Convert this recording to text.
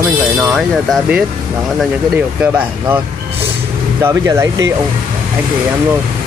Mình phải nói cho ta biết, đó là những cái điều cơ bản thôi. Rồi bây giờ lấy điệu anh chị em luôn.